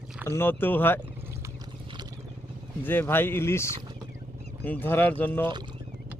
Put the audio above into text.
নতু ভাই, যে ভাই ইলিশ ধরার জন্য।